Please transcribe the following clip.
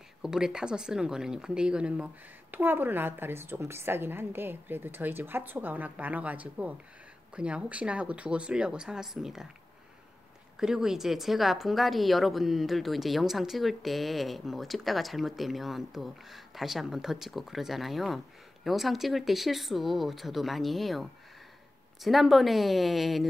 그 물에 타서 쓰는 거는요. 근데 이거는 뭐 통합으로 나왔다 그래서 조금 비싸긴 한데 그래도 저희 집 화초가 워낙 많아가지고 그냥 혹시나 하고 두고 쓰려고 사왔습니다. 그리고 이제 제가 분갈이 여러분들도 이제 영상 찍을 때 뭐 찍다가 잘못되면 또 다시 한번 더 찍고 그러잖아요. 영상 찍을 때 실수 저도 많이 해요. 지난번에는